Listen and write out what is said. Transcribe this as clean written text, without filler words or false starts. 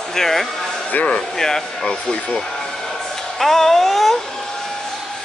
0. 0? Yeah. Oh, 44. Oh!